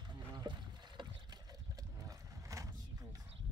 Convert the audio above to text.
اینا.